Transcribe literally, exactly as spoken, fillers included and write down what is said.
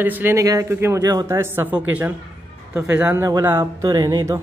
इसलिए नहीं गया क्योंकि मुझे होता है सफोकेशन। तो फैज़ान ने बोला आप तो रहने ही दो।